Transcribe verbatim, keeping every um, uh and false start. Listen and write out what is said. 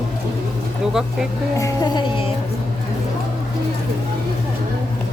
노각도 있고요. 예.